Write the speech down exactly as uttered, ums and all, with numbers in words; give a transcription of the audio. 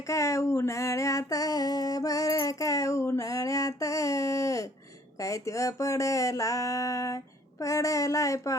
काय उन्हाळ्यात, भर काय उन्हाळ्यात, काय त्यो पडलाय पडलाय. पा.